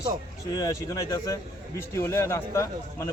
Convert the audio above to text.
Season আইতেছে, বৃষ্টি হলে রাস্তা মানে।